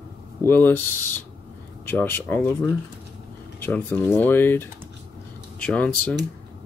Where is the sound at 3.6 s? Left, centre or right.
Centre.